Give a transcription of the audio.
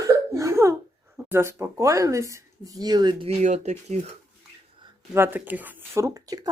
Заспокоїлись, з'їли два таких фруктика.